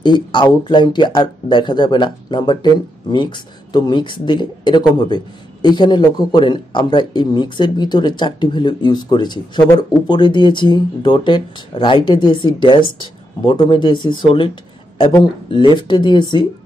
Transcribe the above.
এই আউটলাইনটি আর দেখা যাবে না। নাম্বার 10 মিক্স, তো মিক্স দিলে এরকম হবে। এখানে লক্ষ্য করেন আমরা এই মিক্সের ভিতরে চারটি ভ্যালু ইউজ করেছি। সবার উপরে দিয়েছি ডটেড, রাইটে দিয়েছি ড্যাশড, বটমে দিয়েছি সলিড এবং লেফটে দিয়েছি।